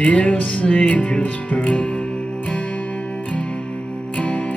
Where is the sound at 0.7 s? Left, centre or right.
Left.